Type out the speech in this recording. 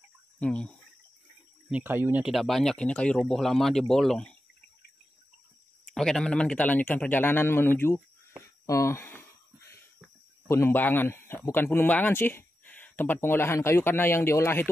Ini kayunya tidak banyak, ini kayu roboh lama, dia bolong. Oke teman-teman, kita lanjutkan perjalanan menuju penumbangan. Bukan penumbangan sih, tempat pengolahan kayu, karena yang diolah itu